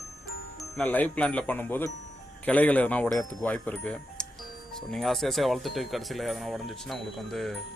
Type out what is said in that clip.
ஏன்னா லைவ் பிளான்ட்டில் பண்ணும்போது கிளைகள் எதனா உடையறதுக்கு வாய்ப்பு இருக்குது. ஸோ நீங்கள் ஆசை ஆசையாக வளர்த்துட்டு கடைசியில் எதனா உடஞ்சிச்சுன்னா உங்களுக்கு வந்து